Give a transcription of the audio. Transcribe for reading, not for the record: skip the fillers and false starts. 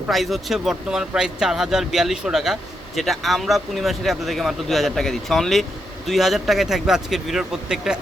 Price হচ্ছে বর্তমান price 4200 টাকা, যেটা আমরা পূর্ণিমা শাড়ি আপনাদেরকে মাত্র 2000 টাকা দিচ্ছি। অনলি 2000 টাকায় থাকবে আজকের ভিডিওর প্রত্যেকটা।